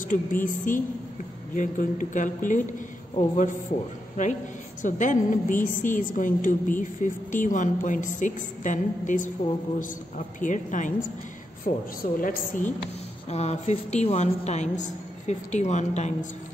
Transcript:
To BC, you are going to calculate over 4, right? So then BC is going to be 51.6, then this 4 goes up here times 4. So let's see, 51 times 51 times.